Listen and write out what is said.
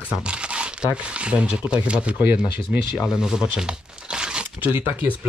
Samo. Tak, będzie tutaj chyba tylko jedna się zmieści, ale no zobaczymy. Czyli taki jest